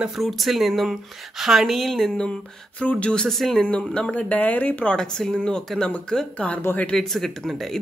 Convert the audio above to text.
ഫ്രൂട്ട്സിൽ നിന്നും ഹണിയിൽ നിന്നും ഫ്രൂട്ട് ജ്യൂസസിൽ നിന്നും നമ്മുടെ ഡയറി പ്രോഡക്ട്സിൽ നിന്നും ഒക്കെ നമുക്ക് കാർബോഹൈഡ്രേറ്റ്സ് കിട്ടുന്നുണ്ട്.